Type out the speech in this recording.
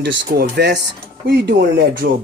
Underscore vest. What are you doing in that drawer?